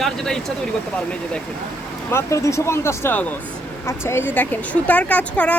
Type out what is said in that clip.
যার যেটা ইচ্ছা তৈরি করতে পারবেন। এই যে দেখেন, মাত্র 250 টাকা গজ। আচ্ছা, এই যে দেখেন সুতার কাজ করা।